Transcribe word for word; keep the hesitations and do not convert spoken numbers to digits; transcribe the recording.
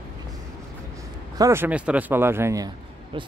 Хорошее место расположения.